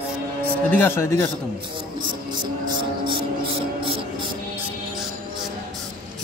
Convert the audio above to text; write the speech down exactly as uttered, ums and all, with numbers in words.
এদিকে আসো, এদিকে আসো তুমি।